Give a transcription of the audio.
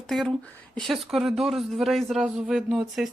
Квартиру. І ще з коридору, з дверей зразу видно оцей.